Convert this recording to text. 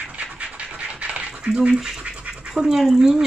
Donc, première ligne,